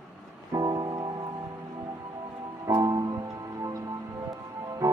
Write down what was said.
(no speech)